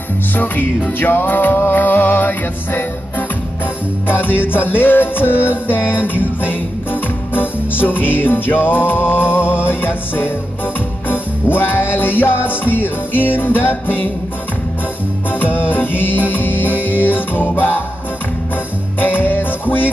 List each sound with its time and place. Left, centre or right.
0.3 s music: left
15.3 s music: left
18.9 s music: left